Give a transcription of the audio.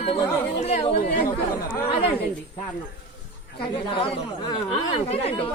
అదండి కారణం.